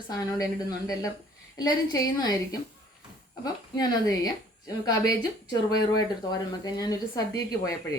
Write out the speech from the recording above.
സാധനം കൂടെ ഇടുന്നുണ്ട്. എല്ലാവരും ചെയ്യുന്നതായിരിക്കും. അപ്പം ഞാനത് ചെയ്യാം. കാബേജും ചെറുപയറുമായിട്ടൊരു തോരൻ വെക്കാം. ഞാനൊരു സദ്യക്ക് പോയപ്പോഴേ.